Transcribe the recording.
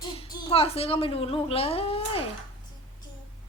พ่อซื้อก็ไม่ดูลูกเลย